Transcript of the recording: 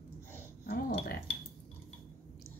Mama hold it.